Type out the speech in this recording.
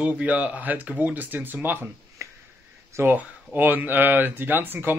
So wie er halt gewohnt ist, den zu machen. So, und die ganzen